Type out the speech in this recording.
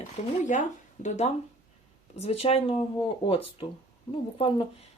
Тому я додам звичайного оцту. Ну, буквально.